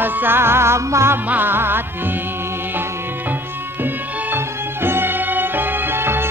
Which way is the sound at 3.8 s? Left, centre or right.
Right.